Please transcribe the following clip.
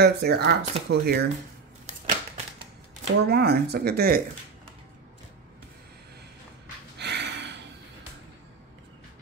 Their obstacle here. Four Wands. Look at that.